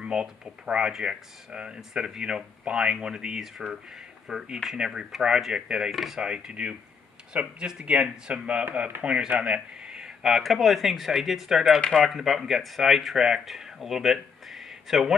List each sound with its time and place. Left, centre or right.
0.0 s speech: right
5.9 s speech: centre
6.2 s speech: right
9.4 s a sound: right
10.2 s speech: centre